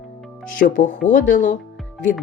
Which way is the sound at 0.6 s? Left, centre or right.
Left.